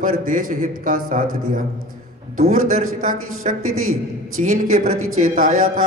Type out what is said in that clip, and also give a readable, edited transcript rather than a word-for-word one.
पर देश हित का साथ दिया। दूरदर्शिता की शक्ति थी, चीन के प्रति चेताया था।